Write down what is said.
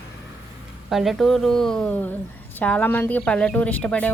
పల్లెటూరు చాలామందికి పల్లెటూరు ఇష్టపడే.